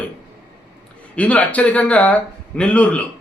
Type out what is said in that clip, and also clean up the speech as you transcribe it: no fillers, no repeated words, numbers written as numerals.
ఇందులో అత్యధికంగా నెల్లూరులో.